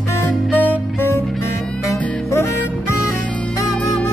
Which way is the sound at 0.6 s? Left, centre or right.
Left.